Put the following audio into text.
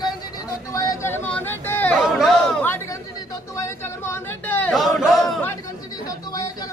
City తొత్తు YS Jaganmohan Reddy. Vatican city తొత్తు YS Jaganmohan Reddy. Vatican city తొత్తు YS.